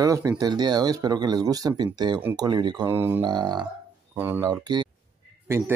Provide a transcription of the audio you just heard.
Los pinté el día de hoy, espero que les gusten. Pinté un colibrí con una orquídea. Pinté